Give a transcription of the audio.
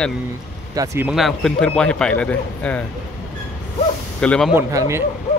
กาสีเมืองนานเพิ่นบ่ให้ไปแล้วเด้ ก็เลยมาหมุนทางนี้